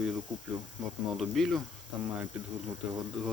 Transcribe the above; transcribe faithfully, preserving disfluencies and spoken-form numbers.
Куплю вапно до білю, там маю підгорнути.